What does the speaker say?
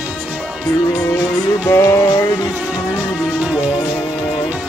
Hero, your mind is truly wide.